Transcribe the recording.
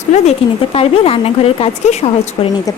দেখে নিতে পারবে, রান্নাঘরের কাজকে সহজ করে নিতে।